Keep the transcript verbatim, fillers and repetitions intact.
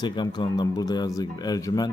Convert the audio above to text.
Instagram kanalından burada yazdığı gibi Ercüment.